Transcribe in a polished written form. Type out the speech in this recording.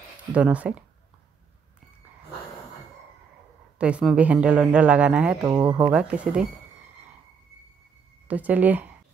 दोनों साइड। तो इसमें भी हैंडल वैंडल लगाना है, तो वो होगा किसी दिन। तो चलिए।